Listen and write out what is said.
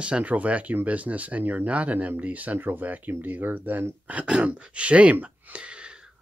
Central vacuum business and you're not an MD Central Vacuum dealer, then shame.